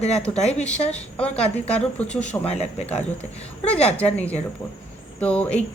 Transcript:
এতটাই বিশ্বাস, আবার কারোর প্রচুর সময় লাগবে কাজ হতে, ওটা যার যার নিজের ওপর। তো এই।